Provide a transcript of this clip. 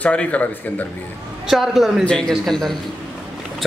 चार ही कलर इसके अंदर भी है। 4 कलर मिल जाएंगे इसके अंदर।